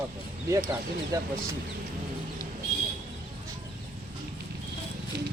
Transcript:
બે કાઢી લીધા પછી.